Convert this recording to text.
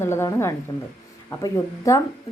എന്നുള്ളതാണ് കാണിക്കുന്നത്. അപ്പോൾ യുദ്ധം.